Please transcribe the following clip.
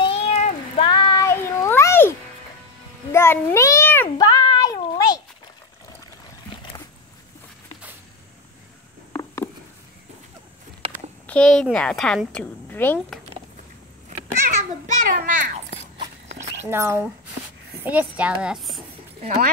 Nearby lake. The nearby lake. Okay, now time to drink. I have a better mouth. No, you're just jealous. No, I'm